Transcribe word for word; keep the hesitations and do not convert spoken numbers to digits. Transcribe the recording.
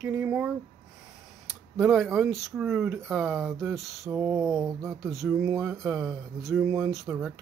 Anymore. Then I unscrewed uh, this whole, not the zoom, uh, the zoom lens, the